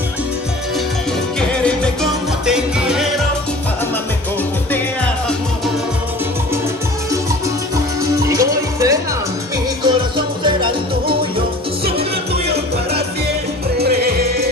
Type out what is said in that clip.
Quiéreme como te quiero, ámame como te amo. ¿Y cómo dice? Mi corazón será el tuyo, solo tuyo para siempre.